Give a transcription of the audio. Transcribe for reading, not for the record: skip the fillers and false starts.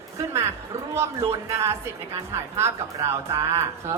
ขึ้นมาร่วมลุ้นนะคะสิทธิ์ในการถ่ายภาพกับเราจ้า ครับ